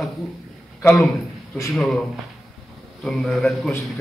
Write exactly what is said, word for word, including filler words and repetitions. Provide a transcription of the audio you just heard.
Καλούμε το σύνολο των εργατικών συνδικάτων.